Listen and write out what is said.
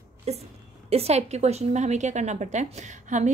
इस टाइप के क्वेश्चन में हमें क्या करना पड़ता है, हमें।